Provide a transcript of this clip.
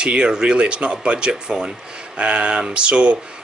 Tier, really. It's not a budget phone. So.